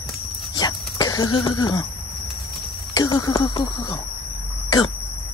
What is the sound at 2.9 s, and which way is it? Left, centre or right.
Speech, centre.